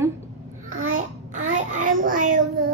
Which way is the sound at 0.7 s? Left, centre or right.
Right.